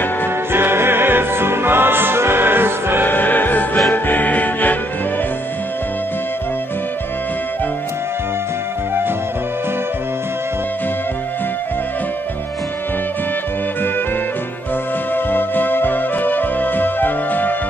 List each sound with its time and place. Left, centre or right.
0.5 s music: right
3.1 s music: left
15.1 s music: left